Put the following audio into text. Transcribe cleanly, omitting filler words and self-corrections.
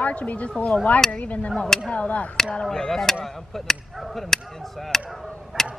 Arch will be just a little wider even than what we held up, so that'll work better. Yeah, that's why I put them to the inside.